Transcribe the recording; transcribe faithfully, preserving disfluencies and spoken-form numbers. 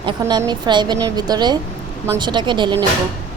এখন আমি ফ্রাই প্যানের ভিতরে মাংসটাকে ঢেলে নেব।